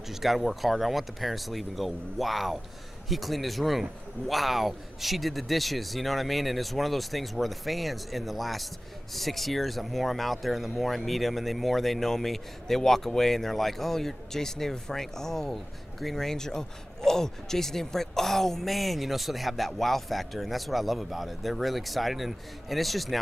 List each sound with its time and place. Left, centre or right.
0.1 s speech: centre